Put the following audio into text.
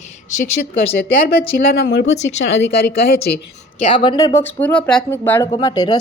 શિક્ષિત કરશે. ત્યારબાદ જિલ્લાના મૂળભૂત શિક્ષણ અધિકારી કહે છે કે આ વન્ડર બોક્સ પૂર્વ પ્રાથમિક બાળકો માટે રસ.